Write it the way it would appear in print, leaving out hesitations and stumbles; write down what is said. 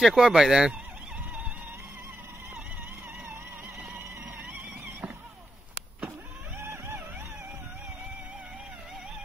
Your quad bike then.